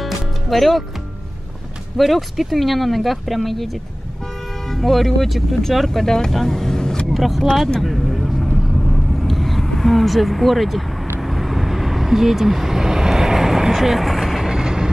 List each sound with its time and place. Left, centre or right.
0.0 s music: centre
2.0 s speech: centre
7.1 s speech: centre
8.8 s vehicle: centre
14.5 s vehicle: centre